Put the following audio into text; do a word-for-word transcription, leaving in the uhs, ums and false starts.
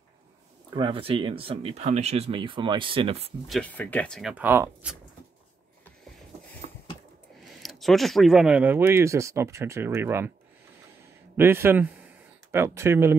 Gravity instantly punishes me for my sin of just forgetting a part. So we'll just rerun it. We'll use this as an opportunity to rerun. Loosen about two millimeters.